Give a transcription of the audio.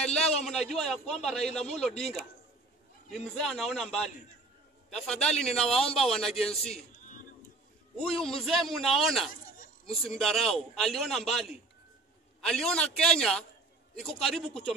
Mnaelewa, mnajua ya kwamba Raila Amolo Odinga ni mzee anaona mbali. Tafadhali ninawaomba wanajensi, huyu mzee mnaona, msimdharau. Aliona mbali, aliona Kenya iko karibu kuchomeka.